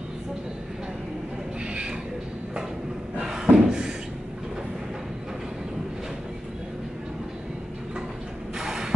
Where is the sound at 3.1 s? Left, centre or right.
Centre.